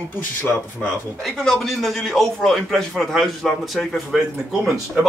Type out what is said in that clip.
Poesie slapen vanavond. Ik ben wel benieuwd naar jullie overall impressie van het huis, dus laat me het zeker even weten in de comments. We hebben